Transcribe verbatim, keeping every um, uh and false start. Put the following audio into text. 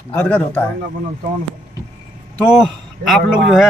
गदगद होता है। तो आप लोग जो है।